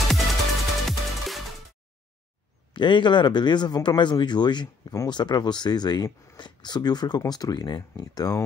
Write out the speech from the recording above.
E aí galera, beleza? Vamos para mais um vídeo hoje. Vou mostrar para vocês aí o subwoofer que eu construí, né? Então,